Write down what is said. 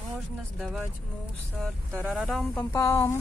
Можно сдавать мусор. Тарарарам-пам-пам.